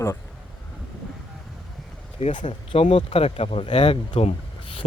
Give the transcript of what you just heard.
Plot, ঠিক আছে? চমৎকার একটা প্লট একদম।